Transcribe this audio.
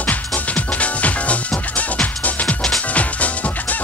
(no speech)